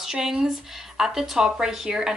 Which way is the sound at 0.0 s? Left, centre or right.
Centre.